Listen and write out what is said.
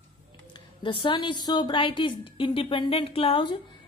The sun is so bright is independent clause.